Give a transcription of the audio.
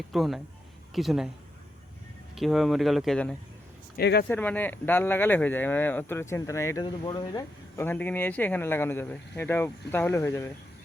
একটুও নাই, কিছু নাই। কীভাবে মরে গেল কে জানে। এই গাছের মানে ডাল লাগালে হয়ে যায়, মানে অতটা চিন্তা নাই। এটা যদি বড় হয়ে যায় ওখান থেকে নিয়ে এসে এখানে লাগানো যাবে, এটাও তাহলে হয়ে যাবে।